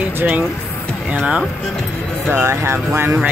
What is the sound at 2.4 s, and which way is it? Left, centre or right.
Speech, right.